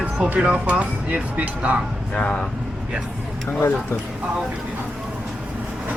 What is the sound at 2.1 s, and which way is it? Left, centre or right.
Speech, centre.